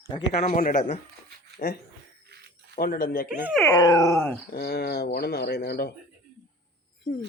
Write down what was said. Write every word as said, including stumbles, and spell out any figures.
ജാക്കി കാണാൻ പോണ്ടേടാ ഇന്ന്? ഏ, പോണ്ടേടാ ജാക്കിനെ? ആ, പോണെന്നാ പറയുന്നത് കേട്ടോ.